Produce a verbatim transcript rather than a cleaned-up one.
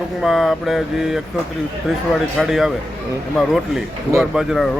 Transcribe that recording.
ટૂંકમાં આપણે જે એકસો ત્રીસ ત્રીસવાળી થાળી આવે એમાં રોટલી, જુવાર બાજરાના.